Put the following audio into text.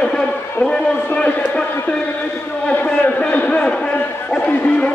Van Roland Struik. Hij pakt meteen een metertje op 5 voorsprong op die 400.